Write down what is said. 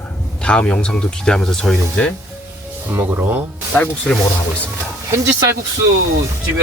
다음 영상도 기대하면서 저희는 이제 밥 먹으러 쌀국수를 먹으러 가고 있습니다. 현지 쌀국수 집에.